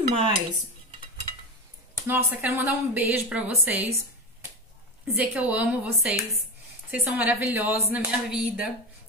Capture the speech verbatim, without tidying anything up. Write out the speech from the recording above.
Mais. Nossa, quero mandar um beijo pra vocês. Dizer que eu amo vocês. Vocês são maravilhosos na minha vida.